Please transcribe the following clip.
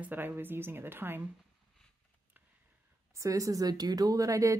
That I was using at the time. So this is a doodle that I did.